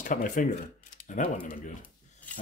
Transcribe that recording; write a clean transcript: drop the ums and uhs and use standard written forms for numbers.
Cut my finger, and that wouldn't have been good.